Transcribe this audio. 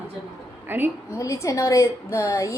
आणि मुलीचे नवरे.